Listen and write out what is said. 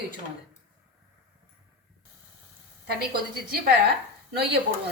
வச்சுருவோம். அது தண்ணி கொதிச்சிச்சு. இப்போ நொய்யை போடுவோம்.